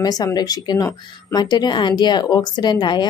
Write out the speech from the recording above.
സംരക്ഷിക്കുന്നു. മറ്റൊരു ആന്റി ഓക്സിഡന്റായ.